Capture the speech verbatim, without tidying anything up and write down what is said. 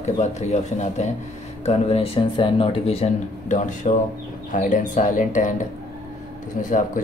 के बाद three option आते हैं, conversations and notification don't show, hide and silent and. तो इसमें से आपको।